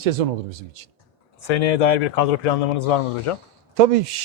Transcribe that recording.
Sezon olur bizim için. Seneye dair bir kadro planlamanız var mıdır hocam? Tabii.